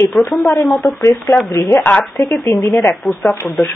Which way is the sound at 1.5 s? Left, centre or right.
Left.